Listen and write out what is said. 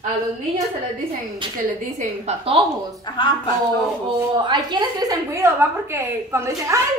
A los niños se les dicen patojos. Ajá, patojos. O hay quienes que dicen güiro, va, porque cuando dicen, ay,